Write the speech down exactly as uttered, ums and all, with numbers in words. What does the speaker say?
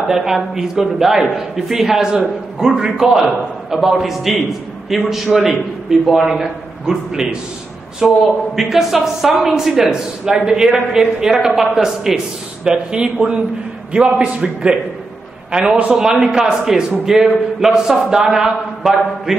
That I'm, he's going to die. If he has a good recall about his deeds, he would surely be born in a good place. So, because of some incidents, like the Erakapatta's case, that he couldn't give up his regret, and also Mallika's case, who gave lots of dana but